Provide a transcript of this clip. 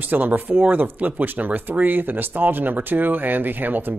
Steel number 4, the Flipwitch number 3, the Nostalgia number 2, and the Hamilton